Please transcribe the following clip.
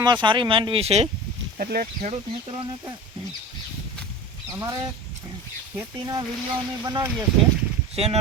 સારી માંડવી છે. એટલે ખેડૂત મિત્રોને કે અમારે ખેતીના વિડીયો અમે બનાવીએ છીએ ચેનલ.